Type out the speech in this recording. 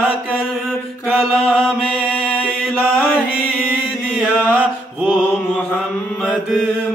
कर कलाम इलाही दिया, वो मोहम्मद।